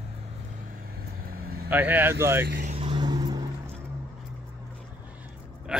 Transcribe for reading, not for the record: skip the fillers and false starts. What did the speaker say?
I had like,